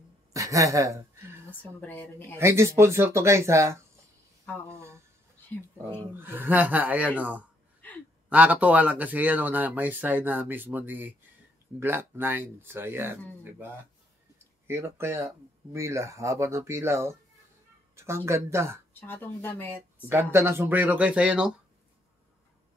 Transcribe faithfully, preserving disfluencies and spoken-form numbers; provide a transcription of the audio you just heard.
Yung sombrero ni Ay, hindi sponsor to guys ha. Oo. Siyempre, Oh. hindi. Ayan oh. Nakakatuwa lang kasi yan oh, na may sign na mismo ni Gloc nine. So ayan, Mm-hmm. di ba? Hirap kaya pumila. Haba ng pila oh. Tsaka ang ganda. Tsaka tong damit. Ganda ng sombrero guys, ayan oh.